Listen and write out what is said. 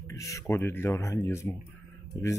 шкодять для організму.